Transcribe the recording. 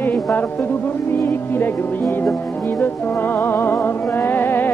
Par ce doux bruit qui les grise, disent en.